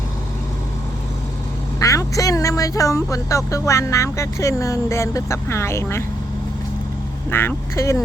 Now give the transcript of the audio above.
น้ำขึ้นนะผู้ชมฝนตกทุกวันน้ำก็ขึ้นเดือนพฤษภาเองนะ น้ำขึ้น